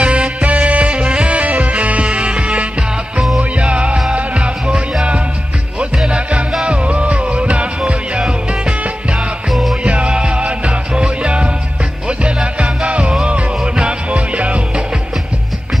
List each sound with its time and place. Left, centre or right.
0.0 s music: right
6.0 s music: right
9.5 s music: centre
9.8 s music: right